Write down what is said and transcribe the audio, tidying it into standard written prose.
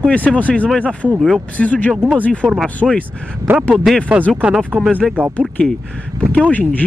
Conhecer vocês mais a fundo. Eu preciso de algumas informações para poder fazer o canal ficar mais legal. Por quê? Porque hoje em dia